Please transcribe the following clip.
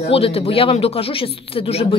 Ходите, бо я вам докажу, що це дуже